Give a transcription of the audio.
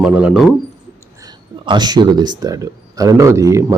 మనలను ఆశీర్వదిస్తాడు. రెండవది,